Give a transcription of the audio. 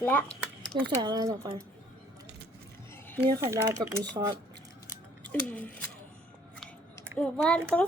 และ จะใส่อะไรต่อไป มีไข่ดาวกับมีซอส หรือว่าต้อง